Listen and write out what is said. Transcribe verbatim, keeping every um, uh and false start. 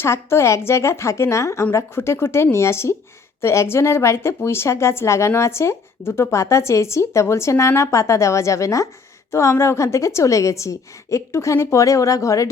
শাক তো এক জায়গায় থাকে না, আমরা খুঁটে খুঁটে নিয়ে আসি। তো একজনের বাড়িতে পুঁই শাক গাছ লাগানো আছে, দুটো পাতা চেয়েছি, তা বলছে না না পাতা দেওয়া যাবে না। তো আমরা ওখান থেকে চলে গেছি। একটুখানি পরে ওরা ঘরে।